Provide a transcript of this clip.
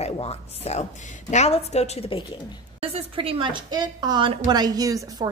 I want. So now let's go to the baking. This is pretty much it on what I use for